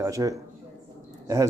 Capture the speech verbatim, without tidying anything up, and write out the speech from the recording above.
Touch it. It has